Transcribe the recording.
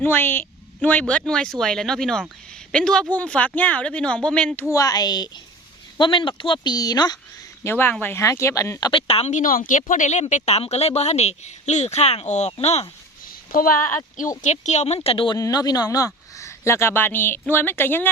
หน่วยเบิดหน่วยสวยแล้วเนาะพี่น้อง เป็นถั่วพุ่มฝักยาวเด้อพี่น้อง บ่แม่นบักถั่วปีเนาะ เดี๋ยววางไว้หาเก็บอันเอาไปตำพี่น้อง เก็บพอได้เล็มไปตำ ก็เลยบ่ทันได้รื้อค้างออกเนาะ เพราะว่าอายุเก็บเกี่ยวมันกะโดนเนาะพี่น้องเนาะ แล้วก็บาดนี้หน่วยมันก็ยังง